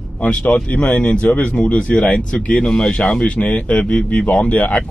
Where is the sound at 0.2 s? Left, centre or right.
Left.